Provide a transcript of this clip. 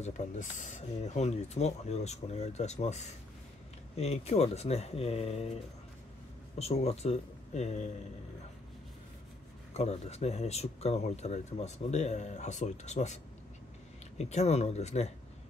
ジャパンです。本日もよろしくお願いいたします。今日はですね、お正月からですね、出荷の方いただいてますので、発送いたします。キヤノンのですね、